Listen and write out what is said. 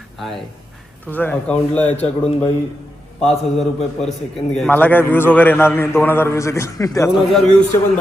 हाय. तुझं काय? अकाउंटला याच्याकडून भाई 5000 रुपये पर सेकंड घ्यायचे. मला काय व्ह्यूज वगैरे येणार नाही, 2000 व्ह्यूज येतील. 2000 व्ह्यूजचे पण.